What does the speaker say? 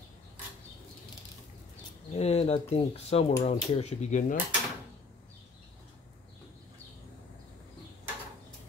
And I think somewhere around here should be good enough.